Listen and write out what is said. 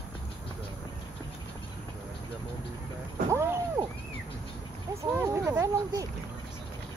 Oh! That's one with a very long beak.